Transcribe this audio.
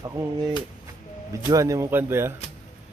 Akong videohan nimo kan ba ya?